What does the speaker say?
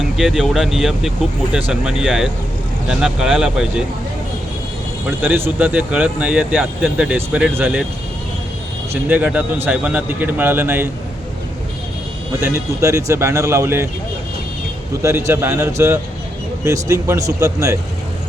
संकेत एवढा नियम ते खूप मोठे सन्माननीय आहेत, त्यांना कळायला पाहिजे, पण तरीसुद्धा ते कळत नाही आहे. ते अत्यंत डेस्परेट झालेत. शिंदे गटातून साहेबांना तिकीट मिळालं नाही, मग त्यांनी तुतारीचं बॅनर लावले. तुतारीच्या बॅनरचं पेस्टिंग पण सुकत नाही.